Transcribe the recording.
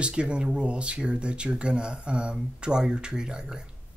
Just given the rules here that you're going to draw your tree diagram.